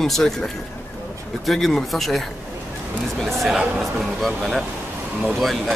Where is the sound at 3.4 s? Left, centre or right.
Centre.